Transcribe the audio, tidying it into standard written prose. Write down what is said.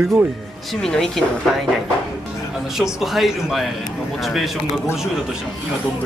ごいね。趣味の域の範囲内で。ショップ入る前のモチベーションが50だとしたら、今どんぐらい？